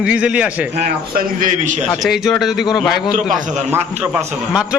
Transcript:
গ্রিজেলই আসে। হ্যাঁ, আফসান গ্রিজেলই বেশি আসে। আচ্ছা, এই জোড়াটা যদি কোনো ভাই বন্ধু 5000, মাত্র 5000। মাত্র।